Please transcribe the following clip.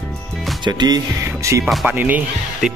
Jadi si papan ini